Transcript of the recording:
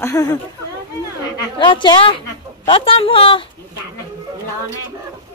Los tsev, txhob txaj muag.